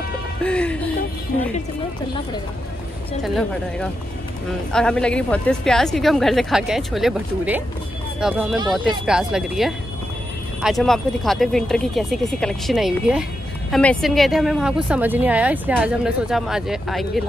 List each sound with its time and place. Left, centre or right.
0.4 s music: centre
1.5 s speech: centre
3.2 s a woman's voice: centre